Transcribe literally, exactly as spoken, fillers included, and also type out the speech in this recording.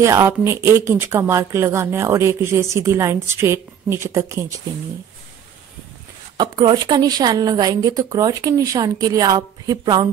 आपने एक इंच का मार्क लगाना है और एक ये सीधी लाइन स्ट्रेट नीचे तक खींच देनी है। अब क्रॉच का निशान लगाएंगे तो क्रॉच के निशान के लिए आप हिप राउंड।